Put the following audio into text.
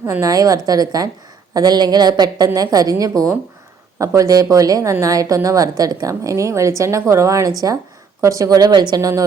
നന്നായി വറുത്തെടുക്കാൻ, അതല്ലെങ്കിൽ അത് പെട്ടെന്ന് കരിഞ്ഞു പോവും. അപ്പോൾ ഇതേപോലെ നന്നായിട്ടൊന്ന് വറുത്തെടുക്കാം. ഇനി വെളിച്ചെണ്ണ കുറവാണെന്ന് വെച്ചാൽ കുറച്ചും കൂടെ വെളിച്ചെണ്ണ ഒന്ന്